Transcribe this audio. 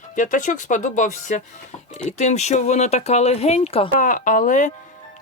П'ятачок сподобався тим, що вона така легенька, але